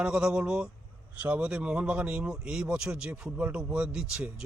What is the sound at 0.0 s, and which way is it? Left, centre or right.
Speech, centre.